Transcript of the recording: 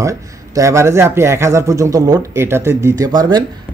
হয়। তো এভারেজে আপনি 1000 পর্যন্ত লোড এটাতে দিতে পারবেন।